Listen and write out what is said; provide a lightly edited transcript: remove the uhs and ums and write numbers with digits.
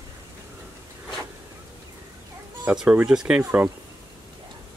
That's where we just came from.